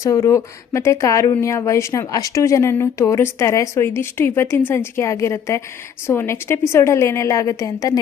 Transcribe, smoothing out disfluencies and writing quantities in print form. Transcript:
ಅವರು ಮತ್ತು ಕಾರುಣ್ಯ, ವೈಷ್ಣವ್ ಅಷ್ಟು ಜನನ್ನು ತೋರಿಸ್ತಾರೆ. ಸೊ ಇದಿಷ್ಟು ಇವತ್ತಿನ ಸಂಚಿಕೆ ಆಗಿರುತ್ತೆ. ಸೊ ನೆಕ್ಸ್ಟ್ ಎಪಿಸೋಡಲ್ಲಿ ಏನೆಲ್ಲ ಆಗುತ್ತೆ ಅಂತ.